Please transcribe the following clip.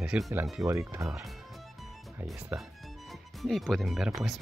Decir, del antiguo dictador. Ahí está. Y ahí pueden ver pues.